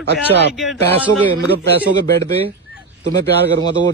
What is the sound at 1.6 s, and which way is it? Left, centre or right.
Speech, right.